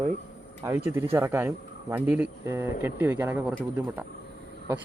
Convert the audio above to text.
അഴിച്ച് തിരിച്ചിറക്കാനും വണ്ടിയിൽ കെട്ടി വയ്ക്കാനൊക്കെ കുറച്ച് ബുദ്ധിമുട്ടാണ്. പക്ഷേ.